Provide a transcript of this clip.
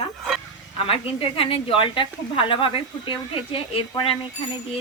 আমার কিন্তু এখানে জলটা খুব ভালোভাবে ফুটে উঠেছে। এরপর আমি এখানে দিয়ে